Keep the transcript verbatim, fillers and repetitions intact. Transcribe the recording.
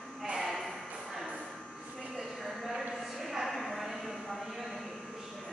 And um, just make the turn better, cuz you would have him run into in front of you and then you push him.